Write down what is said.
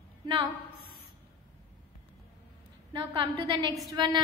Now come to the next one.